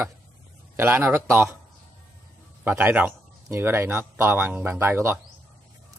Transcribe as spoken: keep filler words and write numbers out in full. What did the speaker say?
Cái lá nó rất to và trải rộng, như ở đây nó to bằng bàn tay của tôi.